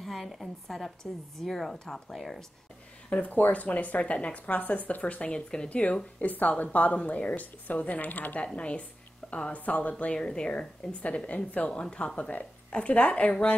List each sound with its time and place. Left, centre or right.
0.0 s a woman's voice: centre
3.1 s a woman's voice: left
8.5 s a woman's voice: left
10.1 s a woman's voice: centre